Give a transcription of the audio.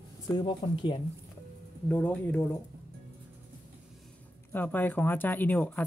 ซื้อเพราะคนเขียน โดโรเฮโดโร ต่อไปของอาจารย์อินิโออา